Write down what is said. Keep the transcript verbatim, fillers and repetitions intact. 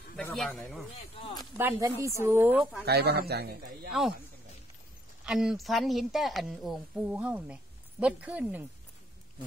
บ้านไหนเนาะ บ้านสันติสุข ไกลป่ะครับจางเนี่ย เอ้า อันฝันเห็นแต่อันโอ่งปูเฮาแหมเบิดคืนหนึ่ง